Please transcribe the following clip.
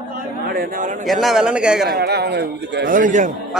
என்ன விலைன்னு கேட்குறேன். 15,000.